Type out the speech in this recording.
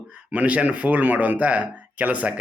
ಮನುಷ್ಯನ ಫೂಲ್ ಮಾಡುವಂಥ ಕೆಲಸ.